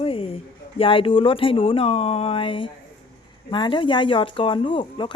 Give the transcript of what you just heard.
ยยายดูรถให้หนูหน่อย มาแล้วยายหยอดก่อนลูกแล้ว